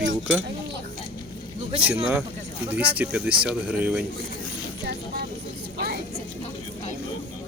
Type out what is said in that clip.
Білка. Ціна 250 гривень.